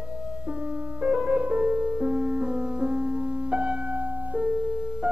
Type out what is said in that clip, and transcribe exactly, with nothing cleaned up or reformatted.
(no speech)